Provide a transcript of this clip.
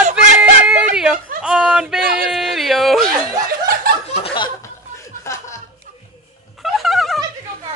Video. On video.